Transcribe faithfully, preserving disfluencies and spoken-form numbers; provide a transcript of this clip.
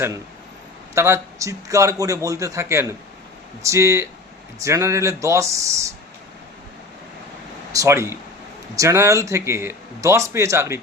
তারা চিৎকার করে বলতে থাকেন যে জেনারেলে দশ, সরি, জেনারেল থেকে দশ পেয়ে চাকরি।